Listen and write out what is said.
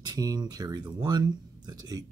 18, carry the 1. That's 8.